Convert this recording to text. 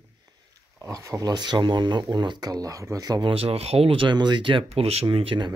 Akfa plastik ramlarni o'rnatganlar. Hurmatli obunachilar, hovli joyimizga gap bo'lishi mumkin emas.